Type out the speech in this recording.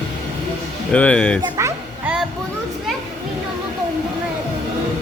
Evet. Ben bulut ve minyonlu dondurma yedim.